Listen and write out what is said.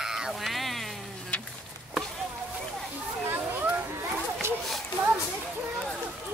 Wow.